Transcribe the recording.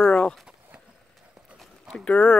Girl. Good girl.